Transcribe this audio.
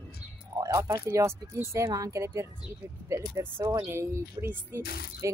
A parte gli ospiti in sé, ma anche le persone, i turisti.